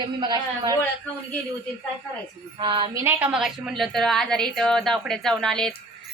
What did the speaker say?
मी मगाशी गोळ्या खाऊन गेली होती, काय करायचं मग? हा, मी नाही का मगाशी म्हणलं तर आजारी इथं दवाखान्यात जाऊन आलेत.